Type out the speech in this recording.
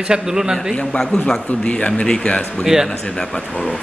Riset dulu nanti. Yang bagus waktu di Amerika, bagaimana saya dapat Hall of